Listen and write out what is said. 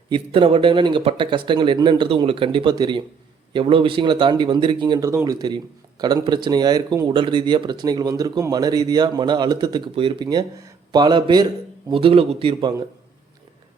இத்தனை வருடங்களாக நீங்கள் பட்ட கஷ்டங்கள் என்னன்றது உங்களுக்கு கண்டிப்பாக தெரியும். எவ்வளோ விஷயங்களை தாண்டி வந்திருக்கீங்கன்றதும் உங்களுக்கு தெரியும். கடன் பிரச்சனையாயிருக்கும், உடல் ரீதியாக பிரச்சனைகள் வந்திருக்கும், மன ரீதியாக மன அழுத்தத்துக்கு போயிருப்பீங்க. பல பேர் முதுகில் குத்திருப்பாங்க.